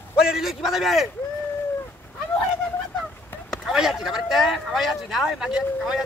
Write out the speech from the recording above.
ওরে রিলে কি বাজাবে? খাওয়াই আছি না বাড়িতে, খাওয়াই আছি না, মাগিয়া খাওয়াই।